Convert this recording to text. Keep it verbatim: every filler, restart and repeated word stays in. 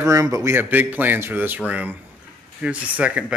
Room, but we have big plans for this room. Here's the second